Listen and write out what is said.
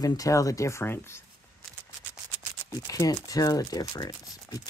Even tell the difference. You can't tell the difference.